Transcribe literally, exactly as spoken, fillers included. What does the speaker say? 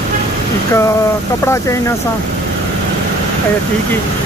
एक कपड़ा चाहिए असां ठीक ही।